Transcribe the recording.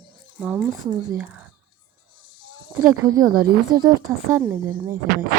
Mal mısınız ya? Direkt ölüyorlar. %4 hasar nedir? Neyse ben.